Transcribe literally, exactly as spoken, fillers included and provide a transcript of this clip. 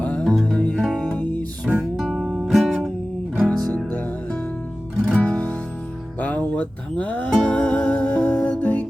Ay sumasandal. Bawat hangad ay.